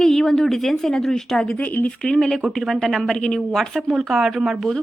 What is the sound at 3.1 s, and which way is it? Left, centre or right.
Speech, centre.